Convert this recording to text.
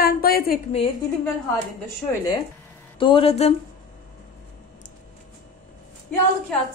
Ben bayat ekmeği dilimler halinde şöyle doğradım. Yağlı kağıt.